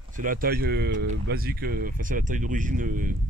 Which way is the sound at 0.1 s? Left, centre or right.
Right.